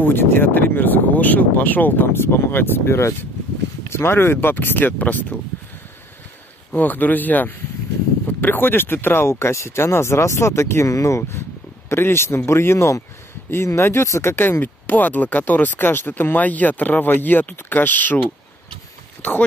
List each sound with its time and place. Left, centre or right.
0.0 s speech: left
6.7 s speech: left
14.3 s speech: left